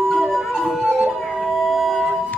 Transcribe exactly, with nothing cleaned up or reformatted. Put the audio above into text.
(no speech)